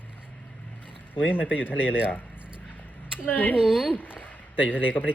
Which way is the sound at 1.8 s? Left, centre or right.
Right.